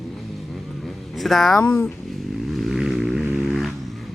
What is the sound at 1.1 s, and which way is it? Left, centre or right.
Speech, centre.